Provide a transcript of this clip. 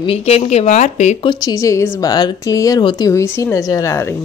Weekend के वार पे कुछ चीज़ें इस बार क्लियर होती हुई सी नजर आ रही।